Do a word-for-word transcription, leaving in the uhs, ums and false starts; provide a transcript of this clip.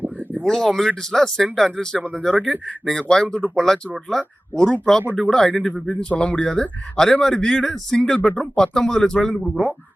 இவ்வளோ அமினிட்டிஸில் சென்ட் அஞ்சு லட்சத்தி ஐம்பத்தஞ்சாயிரம் ரூபாய்க்கு நீங்கள் கோயம்புத்தூர் டு பொள்ளாச்சி ரோட்டில் ஒரு ப்ராப்பர்ட்டி கூட ஐடென்டிஃபை பண்ணி சொல்ல முடியாது. அதே மாதிரி வீடு சிங்கிள் பெட்ரூம் பத்தொன்பது லட்ச ரூபாயிலேருந்து கொடுக்குறோம்.